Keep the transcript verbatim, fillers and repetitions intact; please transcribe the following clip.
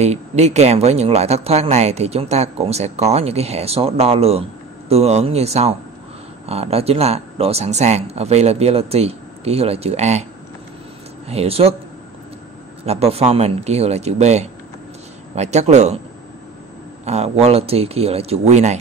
Thì đi kèm với những loại thất thoát này thì chúng ta cũng sẽ có những cái hệ số đo lường tương ứng như sau. À, đó chính là độ sẵn sàng, availability, ký hiệu là chữ A, hiệu suất là performance, ký hiệu là chữ P, và chất lượng uh, quality, ký hiệu là chữ Q này.